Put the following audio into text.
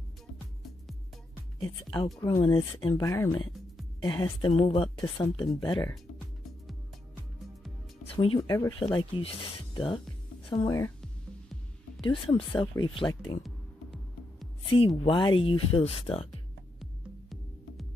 It's outgrowing its environment. It has to move up to something better. So when you ever feel like you're stuck somewhere, do some self-reflecting. See, why do you feel stuck?